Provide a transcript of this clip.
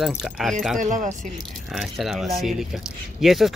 Y esta es la basílica. Ah, esta es la basílica. ¿Y esto es